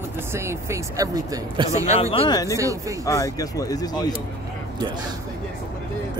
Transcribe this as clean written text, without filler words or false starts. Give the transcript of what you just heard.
With the same face, everything. Say I'm not lying, nigga. Same face. All right, guess what? Is this easy? Yes.